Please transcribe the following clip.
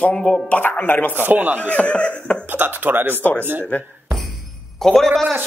トンボバターンなりますからね。そうなんですよ。パタッと取られるからね。ストレスでね。こぼれ話。